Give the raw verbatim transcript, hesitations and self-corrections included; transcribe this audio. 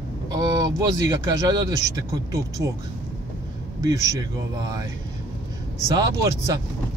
O, vozi ga, kaže, ajde odvešću te kod tog tvog bivšeg ovaj, saborca.